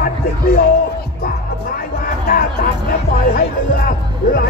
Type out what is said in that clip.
สิงห์โยก็พายวางหน้าตักและปล่อยให้เรือไหล